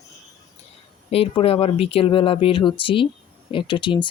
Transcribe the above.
এরপরে আবার বিকেলবেলা বের হচ্ছি একটা টিন।